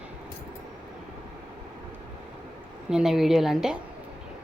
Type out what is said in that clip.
నిన్న వీడియోలు అంటే.